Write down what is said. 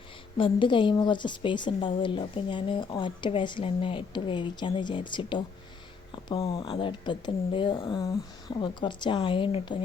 വെന്ത് കഴിയുമ്പോൾ കുറച്ച് സ്പേസ് ഉണ്ടാവുമല്ലോ. അപ്പോൾ ഞാൻ ഒറ്റ ബാച്ചിൽ തന്നെ ഇട്ട് വേവിക്കാമെന്ന് വിചാരിച്ചിട്ടോ. അപ്പോൾ അത് അടുപ്പത്തുണ്ട്. അപ്പോൾ കുറച്ച് ആയിണ് കേട്ടോ.